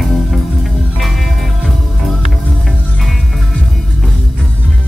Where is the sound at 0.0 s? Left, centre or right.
Centre.